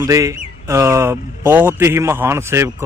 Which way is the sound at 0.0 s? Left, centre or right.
Centre.